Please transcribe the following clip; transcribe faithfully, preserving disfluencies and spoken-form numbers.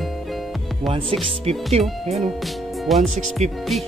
one six fifty oh. Ayan oh. one six fifty.